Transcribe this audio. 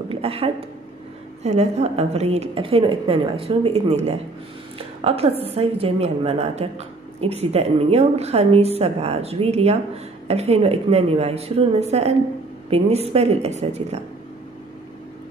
الأحد 3 أبريل 2022 بإذن الله. عطلة الصيف جميع المناطق ابتداء من يوم الخميس 7 جويلية 2022 مساء بالنسبة للأساتذة.